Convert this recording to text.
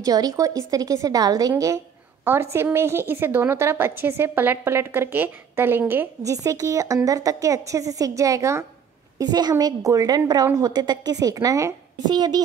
जौरी को इस तरीके से डाल देंगे और सिम में ही इसे दोनों तरफ अच्छे से पलट पलट करके तलेंगे, जिससे कि ये अंदर तक के अच्छे से सिक जाएगा। इसे हमें गोल्डन ब्राउन होते तक के सेकना है। इसे यदि